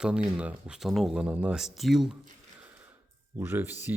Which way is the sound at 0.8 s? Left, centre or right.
Centre.